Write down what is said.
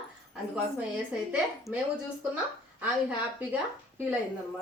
అందుకోసం వేసి అయితే మేము చూసుకున్నాం, ఆమె హ్యాపీగా ఫీల్ అయిందనమాట.